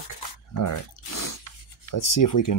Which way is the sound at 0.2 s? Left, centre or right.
Left.